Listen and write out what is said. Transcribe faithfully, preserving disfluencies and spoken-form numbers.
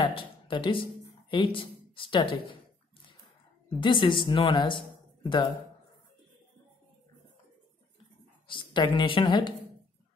That is H static. This is known as the stagnation head.